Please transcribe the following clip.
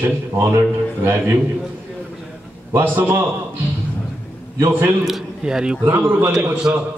Honored to have you. वास्तवमा यो film यार, यो राम्रो बनेको छ।